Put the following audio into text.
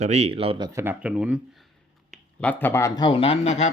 ตอรี่เราสนับสนุน รัฐบาลเท่านั้นนะครับ